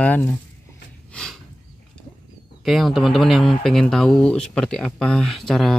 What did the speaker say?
Oke, yang teman-teman yang pengen tahu seperti apa cara